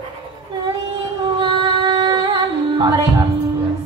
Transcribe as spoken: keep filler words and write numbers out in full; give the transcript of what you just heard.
Lingan mring.